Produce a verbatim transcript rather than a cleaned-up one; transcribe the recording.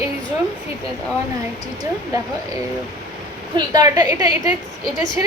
এই যে ফিতে দেওয়া নাইটিটা দেখো, এই খুল দাঁড়াটা, এটা এটা এটা ছেড়ে।